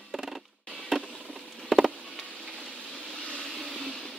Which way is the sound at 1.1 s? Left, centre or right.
Centre.